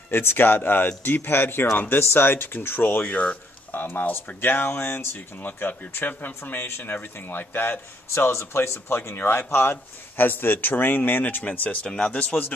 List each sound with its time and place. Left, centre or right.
0.1 s speech: left
1.7 s speech: left
3.0 s speech: left
3.7 s speech: left
5.5 s speech: left
9.1 s speech: left
9.4 s speech: left
11.8 s speech: left